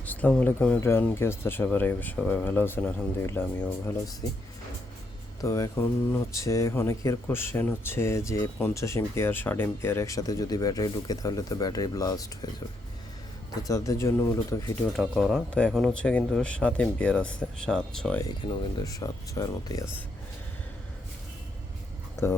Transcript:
আসসালামু আলাইকুম এভরিওয়ান, কি অবস্থা সবার? সবাই ভালো আছেন? আলহামদুলিল্লাহ, আমিও ভালো আছি। তো এখন হচ্ছে অনেকের কোশ্চেন হচ্ছে যে 50 এম্পিয়ার 60 এম্পিয়ার একসাথে যদি ব্যাটারি ঢুকে তাহলে তো ব্যাটারি ব্লাস্ট হয়ে যাবে। তো তাদের জন্য মূলত ভিডিওটা করা। তো এখন হচ্ছে কিন্তু 7 এম্পিয়ার আছে, 7 6, এখানেও কিন্তু 7 6-এর মতোই আছে। তো।